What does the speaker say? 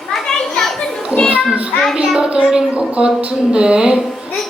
무슨 소리가 들린 것 같은데.